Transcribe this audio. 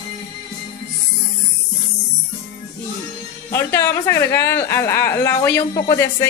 Y ahorita vamos a agregar a la olla un poco de aceite.